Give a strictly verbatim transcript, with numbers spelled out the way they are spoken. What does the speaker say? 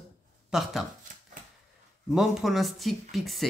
partant. Mon pronostic Pixel.